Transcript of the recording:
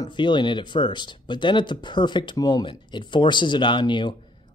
Feeling it at first, but then at the perfect moment, it forces it on you.